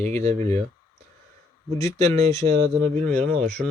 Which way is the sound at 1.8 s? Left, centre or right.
Centre.